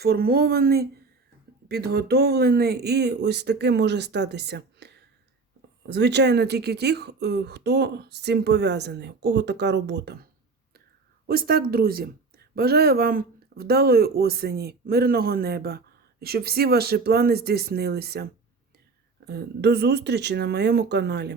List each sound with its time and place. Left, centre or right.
0.0 s speech: right
11.3 s speech: right